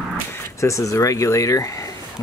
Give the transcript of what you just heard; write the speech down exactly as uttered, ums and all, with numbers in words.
So this is the regulator.